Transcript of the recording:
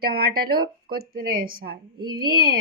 టమాటాలు, కొత్తిమీర వేస్తా. ఇవి.